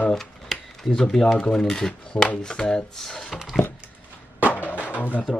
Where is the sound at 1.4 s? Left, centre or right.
Left.